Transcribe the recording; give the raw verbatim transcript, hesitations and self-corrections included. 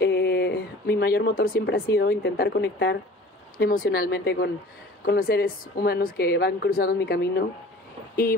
Eh, mi mayor motor siempre ha sido intentar conectar emocionalmente con, con los seres humanos que van cruzando mi camino. Y